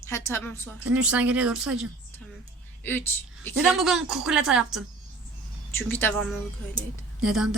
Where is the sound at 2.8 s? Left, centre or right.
Centre.